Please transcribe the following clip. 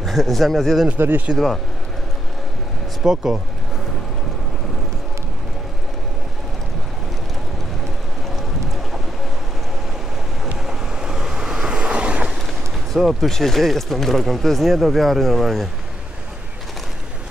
Zamiast 1,42. Spoko. Co tu się dzieje z tą drogą? To jest nie do wiary normalnie.